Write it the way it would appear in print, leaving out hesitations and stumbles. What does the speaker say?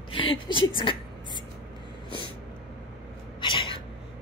She's crazy.